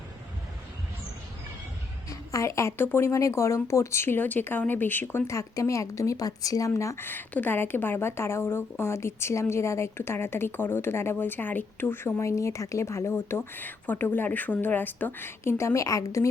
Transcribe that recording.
আর এত পরিমাণে গরম পড়ছিল যে কারণে বেশিক্ষণ থাকতে আমি একদমই পাচ্ছিলাম না। তো দাদাকে বারবার তাড়াহুড়ো দিচ্ছিলাম যে দাদা একটু তাড়াতাড়ি করো। তো দাদা বলছে আর একটু সময় নিয়ে থাকলে ভালো হতো, ফটোগুলো আরও সুন্দর আসতো। কিন্তু আমি একদমই।